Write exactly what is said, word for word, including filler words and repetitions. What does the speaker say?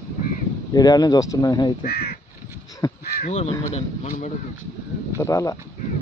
ఏడేళ్ళ నుంచి వస్తున్నాను అయితే. నువ్వు కూడా మన పడ్డాను, మనం పడకు. రాలా.